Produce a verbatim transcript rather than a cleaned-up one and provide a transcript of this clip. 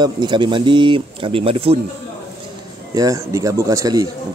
Ni kambing mandi, kambing madfun. Ya, digabungkan sekali.